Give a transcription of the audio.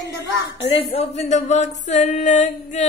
The box. Let's open the box talaga.